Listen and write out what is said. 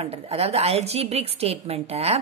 பண்றது, அதாவது அல்ஜீப்ரிக் ஸ்டேட்மெண்ட்டை.